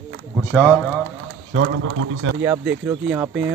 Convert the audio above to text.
Gurshan, shirt number 47। ये आप देख रहे हो कि यहाँ पे।